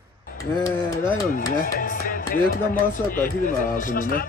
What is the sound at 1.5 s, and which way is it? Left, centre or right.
Speech, left.